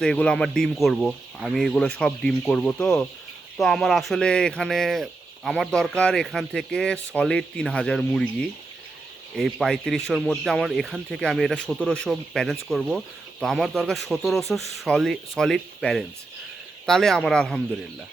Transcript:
তো এগুলো আমার ডিম করব, আমি এগুলো সব ডিম করব। তো তো আমার আসলে এখানে আমার দরকার এখান থেকে সলিড 3000 মুরগি। এই 3500-র মধ্যে আমার এখান থেকে আমি এটা 1700 প্যারেন্টস করব। তো আমার দরকার 1700 সলিড প্যারেন্টস, তাহলে আমার আলহামদুলিল্লাহ।